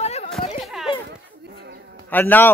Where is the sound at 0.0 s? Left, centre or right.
Left.